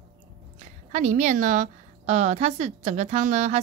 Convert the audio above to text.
它里面呢，它是整个汤呢，它。